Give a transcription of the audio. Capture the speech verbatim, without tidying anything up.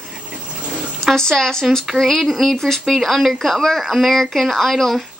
Assassin's Creed, Need for Speed Undercover, American Idol.